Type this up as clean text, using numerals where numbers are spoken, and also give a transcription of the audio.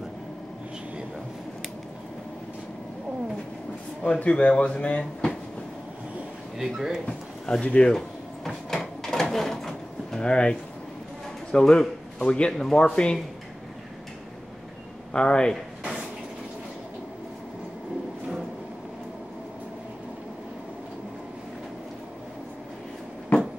That should be enough. Wasn't too bad, was it, man? You did great. How'd you do? Good. All right. So Luke, are we getting the morphine? All right.